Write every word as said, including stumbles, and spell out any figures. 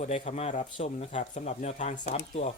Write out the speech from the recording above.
ได้เข้ามารับชมนะครับสำหรับแนวทาง สาม ตัว